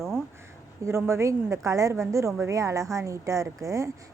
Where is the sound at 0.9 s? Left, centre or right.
Right.